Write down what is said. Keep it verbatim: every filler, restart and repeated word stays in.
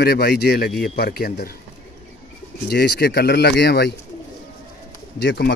मेरे भाई जे लगी है पर के अंदर, जे इसके कलर लगे हैं भाई, जे।